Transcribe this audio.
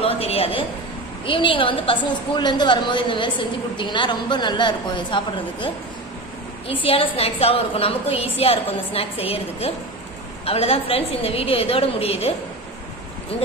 தெரியாது. ஈவினிங்கில் வந்து பசங்க ஸ்கூல்லேருந்து வரும்போது இந்த மாதிரி செஞ்சு கொடுத்தீங்கன்னா ரொம்ப நல்லா இருக்கும். இது சாப்பிட்றதுக்கு ஈஸியான ஸ்நாக்ஸாகவும் இருக்கும், நமக்கும் ஈஸியாக இருக்கும் இந்த ஸ்நாக்ஸ் செய்யறதுக்கு. அவ்வளோதான் ஃப்ரெண்ட்ஸ், இந்த வீடியோ இதோட முடியுது. இந்த